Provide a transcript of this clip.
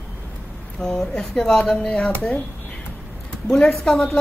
और इसके बाद हमने यहाँ पे बुलेट्स का मतलब।